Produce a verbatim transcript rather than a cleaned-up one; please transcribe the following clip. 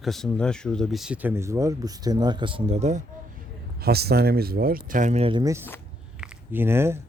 Arkasında şurada bir sitemiz var. Bu sitenin arkasında da hastanemiz var. Terminalimiz yine.